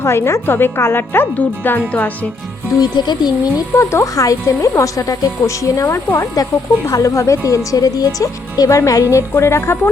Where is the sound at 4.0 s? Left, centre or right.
Left.